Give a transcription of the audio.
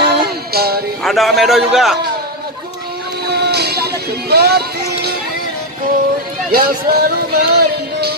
Ada Om Edo juga. Seperti diriku yang selalu merindu.